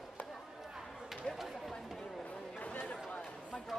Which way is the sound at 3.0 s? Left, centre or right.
Left.